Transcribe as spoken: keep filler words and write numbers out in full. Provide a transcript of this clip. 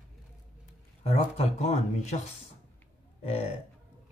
أراك قلقان من شخص آه.